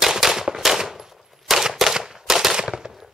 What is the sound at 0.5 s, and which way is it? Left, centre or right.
Machine gun, centre.